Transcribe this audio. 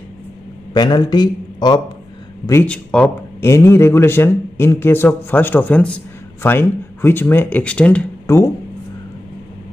Penalty of breach of any regulation in case of first offence, fine which may extend to.